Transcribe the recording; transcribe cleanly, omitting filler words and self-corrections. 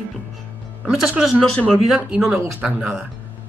A mí estas cosas no se me olvidan y no me gustan nada.